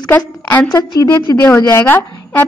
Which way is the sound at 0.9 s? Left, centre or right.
Left.